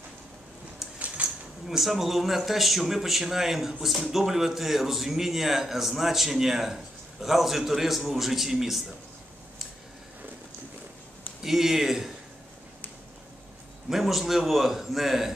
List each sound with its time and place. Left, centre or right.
0.9 s a sound: right
1.7 s speech: centre
11.4 s speech: centre
13.8 s speech: centre